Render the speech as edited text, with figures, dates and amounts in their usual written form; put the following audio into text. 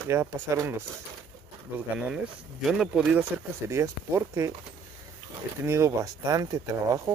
Ya pasaron los ganones. Yo no he podido hacer cacerías porque he tenido bastante trabajo.